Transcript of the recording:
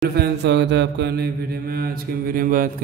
Hello friends, स्वागत है आपका नई वीडियो में। आज की वीडियो में बात।